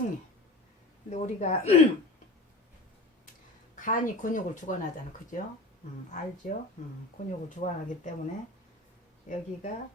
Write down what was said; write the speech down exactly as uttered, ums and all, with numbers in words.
근데 우리가 간이 근육을 주관하잖아, 그죠? 음, 알죠? 음, 근육을 주관하기 때문에 여기가.